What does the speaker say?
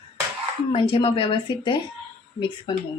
म्हणजे मग व्यवस्थित ते मिक्स पण होऊन.